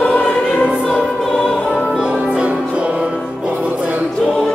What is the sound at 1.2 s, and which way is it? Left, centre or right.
Music, centre.